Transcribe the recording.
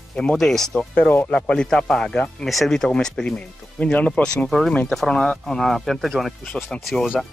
È modesto, però la qualità paga, mi è servito come esperimento. Quindi l'anno prossimo probabilmente farò una piantagione più sostanziosa.